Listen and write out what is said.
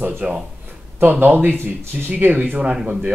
The knowledge, 지식에 의존하는 건데요.